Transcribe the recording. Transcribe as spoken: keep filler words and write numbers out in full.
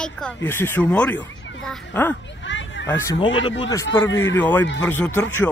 Jesi se umorio? Da. A? A jesi mogao da budeš prvi ili ovaj brzo trči?